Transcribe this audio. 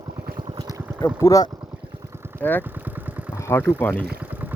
পুরা এক হাঁটু পানি।